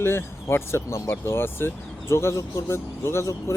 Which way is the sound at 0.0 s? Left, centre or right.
Left.